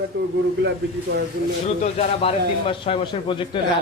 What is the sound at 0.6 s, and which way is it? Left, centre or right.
Speech, right.